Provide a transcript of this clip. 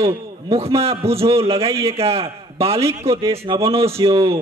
मुखमा बुझो लगाइएका बालिकको देश नबनोस् यो।